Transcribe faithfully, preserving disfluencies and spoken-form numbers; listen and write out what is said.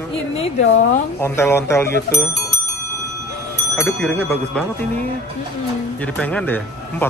Ini dong. Ontel-ontel gitu. Aduh, piringnya bagus banget ini. Mm-mm. Jadi pengen deh. Empat.